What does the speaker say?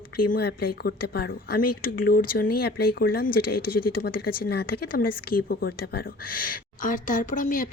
ক্রিমও apply করতে পারো। আমি একটু গ্লোর জন্যই অ্যাপ্লাই করলাম, যেটা এটা যদি তোমাদের কাছে না থাকে তোমরা স্কিপও করতে পারো। আর তারপর আমি